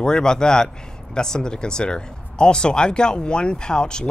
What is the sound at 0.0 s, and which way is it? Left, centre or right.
Speech, centre.